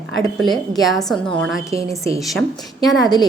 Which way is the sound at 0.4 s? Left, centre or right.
Centre.